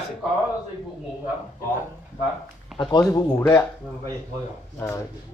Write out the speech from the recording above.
Có dịch vụ ngủ phải không? Có. Vâng. À, có dịch vụ ngủ đây ạ. Nhưng mà bây giờ thôi rồi. À.